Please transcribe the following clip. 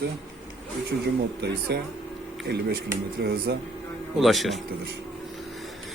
Üçüncü modda ise 55 km hıza ulaşır. Ulaşmaktadır.